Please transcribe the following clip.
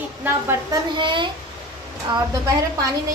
इतना बर्तन है और दोपहर में पानी नहीं।